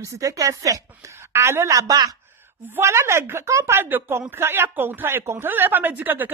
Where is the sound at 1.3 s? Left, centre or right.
Right.